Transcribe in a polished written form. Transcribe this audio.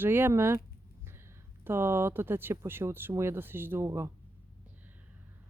Grzejemy, to te ciepło się utrzymuje dosyć długo.